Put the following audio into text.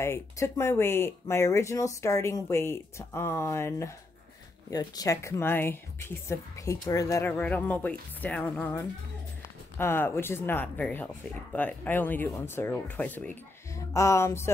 I took my weight, my original starting weight on, you know, check my piece of paper that I write all my weights down on, which is not very healthy, but I only do it once or twice a week. So